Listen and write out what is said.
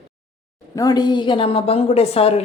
ನೋಡಿ, ಈಗ ನಮ್ಮ ಬಂಗುಡೆ ಸಾರು.